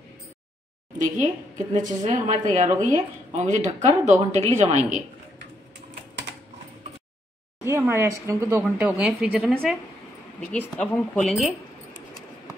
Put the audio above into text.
देखिए कितने अच्छे से हमारी तैयार हो गई है और मुझे ढककर 2 घंटे के लिए जमाएंगे। ये हमारे आइसक्रीम को 2 घंटे हो गए हैं फ्रीजर में से। देखिए अब हम खोलेंगे।